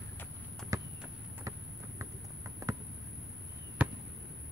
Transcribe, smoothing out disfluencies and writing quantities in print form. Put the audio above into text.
(no speech)